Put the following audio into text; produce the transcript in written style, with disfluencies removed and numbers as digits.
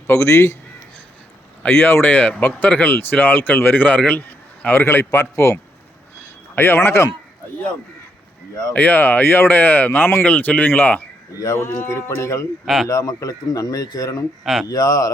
பகுதி. ஐயாவுடைய பக்தர்கள் சில ஆட்கள் வருகிறார்கள், அவர்களை பார்ப்போம். ஐயா வணக்கம். ஐயா, ஐயாவுடைய நாமங்கள் சொல்லுவீங்களா? ஐயாவுடைய திருப்பணிகள் எல்லா மக்களுக்கும் நன்மையை சேரணும். ஐயா.